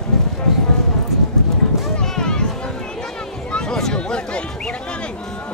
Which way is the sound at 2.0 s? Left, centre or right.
Centre.